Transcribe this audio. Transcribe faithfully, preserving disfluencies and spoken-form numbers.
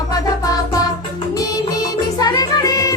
পা ধা পা পা নি নি নি সা রে গা রে।